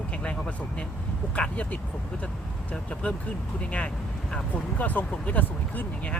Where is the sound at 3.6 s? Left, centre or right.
Left.